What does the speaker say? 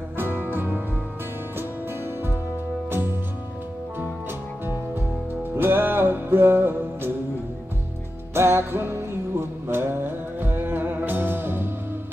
Blood brothers, back when you were mine.